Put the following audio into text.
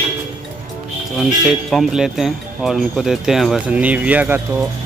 तो उनसे एक पंप लेते हैं और उनको देते हैं। वैसे निविया का तो।